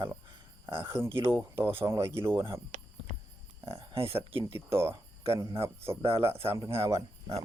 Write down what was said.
ครึ่งกิโลต่อ200กิโลนะครับ ให้สัตว์กินติดต่อกันนะครับ สัปดาห์ละ 3-5 วันนะครับ